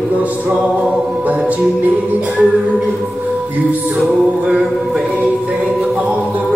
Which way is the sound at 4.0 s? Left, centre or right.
Centre.